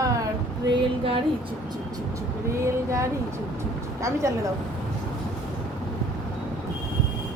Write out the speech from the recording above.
রেলগাড়ি ঝুক ঝুক ঝুক ঝুক, রেলগাড়ি ঝুক ঝুক ঝুক। আমি চালিয়ে দাও।